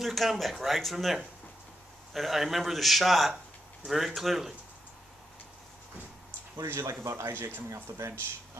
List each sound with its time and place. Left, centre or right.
0.0 s speech: centre
6.5 s speech: right